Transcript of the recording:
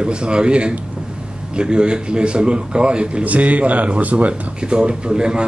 La cosa va bien. Le pido a Dios que le dé salud a los caballos, que es lo principal. Sí, claro, por supuesto. Que todos los problemas.